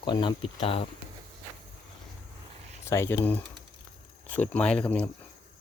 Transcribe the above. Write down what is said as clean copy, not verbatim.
ก้อนน้ำปิดตาครับ ใส่จน สุดไม้เลยครับนี่ครับ